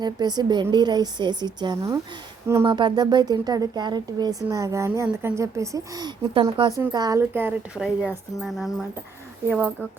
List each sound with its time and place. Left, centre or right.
0.0 s speech: centre